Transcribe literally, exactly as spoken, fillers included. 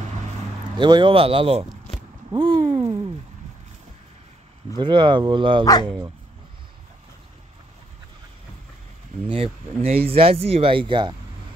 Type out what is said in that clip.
Evo i ova, Lalo. Uuu. Bravo, Lalo. Ne, ne izazivaj ga.